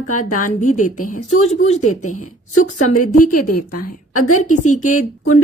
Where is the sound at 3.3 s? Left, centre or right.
Left.